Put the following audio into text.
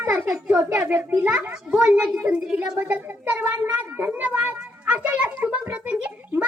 सारख्या छोट्या व्यक्तीला बोलण्याची संधी दिल्याबद्दल सर्वांना धन्यवाद. अशा या शुभ प्रसंगी.